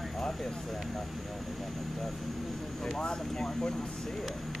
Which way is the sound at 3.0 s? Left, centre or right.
Left.